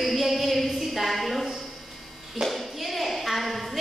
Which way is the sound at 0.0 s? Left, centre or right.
Centre.